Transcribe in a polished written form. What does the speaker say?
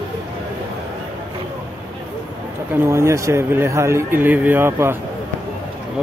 Nataka niwaonyeshe vile hali ilivyo hapa.